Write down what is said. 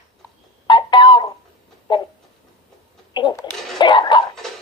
I found the.